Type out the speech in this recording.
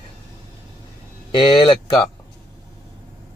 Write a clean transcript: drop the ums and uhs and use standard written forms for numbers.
ഏലക്ക.